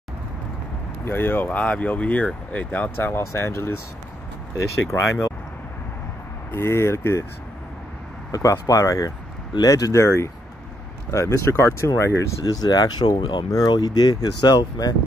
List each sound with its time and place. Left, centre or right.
1.0 s speech: left
3.1 s speech: left
4.9 s speech: left
6.5 s speech: left
8.3 s speech: left
9.6 s speech: left
10.0 s speech: left
12.4 s speech: left